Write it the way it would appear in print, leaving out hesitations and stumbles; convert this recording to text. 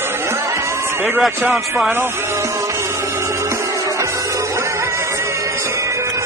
Big Rack Challenge final.